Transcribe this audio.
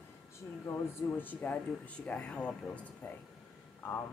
She goes do what she gotta do because she got hella bills to pay.